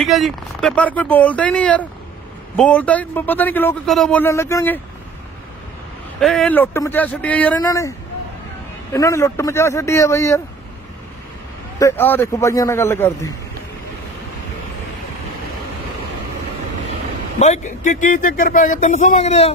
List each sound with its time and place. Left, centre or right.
0.0 s a man's voice: centre
6.1 s speech: centre
8.9 s a man's voice: centre
11.8 s a man's voice: centre
17.4 s speech: left